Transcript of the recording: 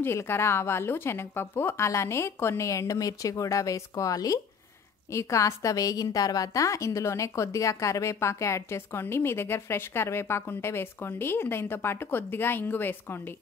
జీలకర్ర, ఆవాలు, శనగపప్పు, అలానే కొన్ని ఎండుమిర్చి కూడా వేసుకోవాలి. ఇవి కాస్త వేగిన తర్వాత ఇందులోనే కొద్దిగా కరివేపాకు యాడ్ చేసుకోండి. మీ దగ్గర ఫ్రెష్ కరివేపాకు ఉంటే వేసుకోండి. దీంతోపాటు కొద్దిగా ఇంగు వేసుకోండి.